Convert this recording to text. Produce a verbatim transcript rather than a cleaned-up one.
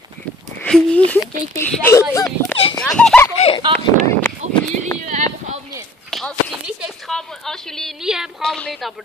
Laat in de comments achter of jullie hebben geabonneerd. Als jullie niet heeft geabonneerd, als jullie niet hebben geabonneerd, abonneer.